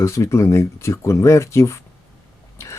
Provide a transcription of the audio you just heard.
Світлини цих конвертів.